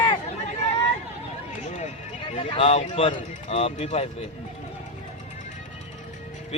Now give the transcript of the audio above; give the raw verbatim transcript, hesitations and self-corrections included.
हाँ, ऊपर P five पे.